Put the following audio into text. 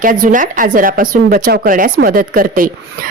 जुनाट आजारापासून बचाव करण्यास मदत करते.